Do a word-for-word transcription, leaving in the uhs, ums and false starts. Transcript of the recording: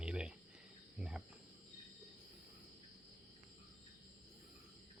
นี้เลย นะครับ